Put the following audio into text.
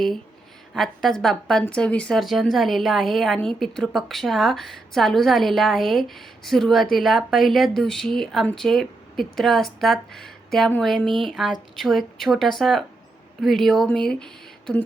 आत्ताच बाप्पांचं विसर्जन झालेलं आहे आणि पितृपक्ष हा चालू झालेला आहे. सुरुवातीला पहिल्याच दिवशी आमचे पित्र असतात, त्यामुळे मी आज एक छोटासा व्हिडिओ मी.